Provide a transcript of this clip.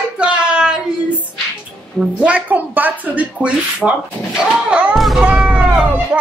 Hi guys, welcome back to the Queen's Farm. Oh.